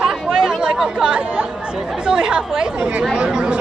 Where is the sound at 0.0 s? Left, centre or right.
Centre.